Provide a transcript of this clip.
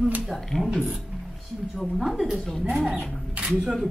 みたい。なんでですか？身長もなんででしょうね。小さい時。